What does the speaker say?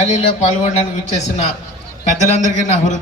ర్యాలీలో పాల్గొనడానికి వచ్చేసిన పెద్దలందరికీ నా